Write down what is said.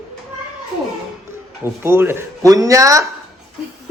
ഉപ്പ് കുഞ്ഞാ.